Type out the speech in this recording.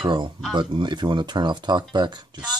Control button. If you want to turn off TalkBack, just